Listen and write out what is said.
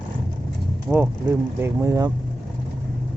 โอ้ลืมเบรกมือครับ